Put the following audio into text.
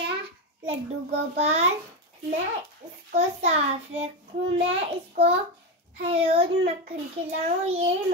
लड्डू गोपाल, मैं इसको साफ रखूं, मैं इसको हर रोज मक्खन खिलाऊं। ये।